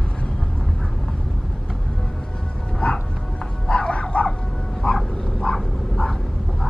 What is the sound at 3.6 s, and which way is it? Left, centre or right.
Bow-wow, left.